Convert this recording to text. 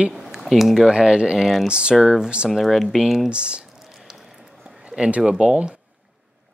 You can go ahead and serve some of the red beans into a bowl.